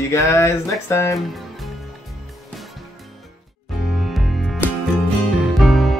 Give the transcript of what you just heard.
You guys next time.